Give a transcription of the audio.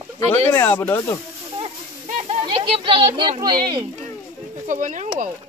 Wekene ya bï dɔ thok. Ye kip daga kip tuwe. Ko bone wow.